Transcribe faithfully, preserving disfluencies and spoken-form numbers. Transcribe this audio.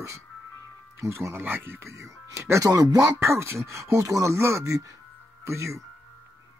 Who's gonna like you for you. There's only one person who's gonna love you for you.